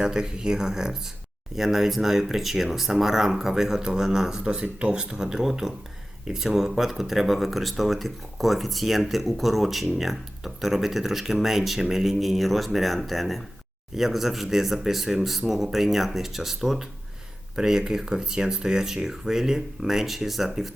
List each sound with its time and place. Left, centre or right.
0.0 s speech: centre
4.4 s speech: right; by 20.7 s centre